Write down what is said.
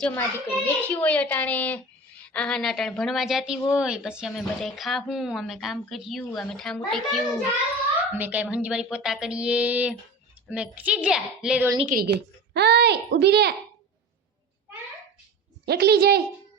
જો મારી દીકરી બેઠી હોય અટાણે, આહાના અટાણે ભણવા જતી હોય. પછી અમે બધા ખાવું, અમે કામ કર્યું, અમે ઠામું ટેક્યું, અમે કાંઈ હંજવારી પોતા કરીએ, અમે સીધા લે રોલ નીકળી ગઈ. હાય, ઊભી રે, એકલી જાય.